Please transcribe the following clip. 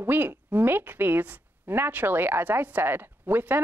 We make these naturally, as I said, within